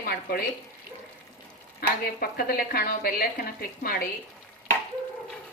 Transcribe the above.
ಮಾಡ್ಕೊಳ್ಳಿ. ಹಾಗೆ ಪಕ್ಕದಲ್ಲೇ ಕಾಣೋ ಬೆಲ್ಲೈಕನ್ನ ಕ್ಲಿಕ್ ಮಾಡಿ.